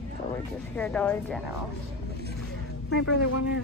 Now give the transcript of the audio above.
So we're just here at Dollar General. My brother wanted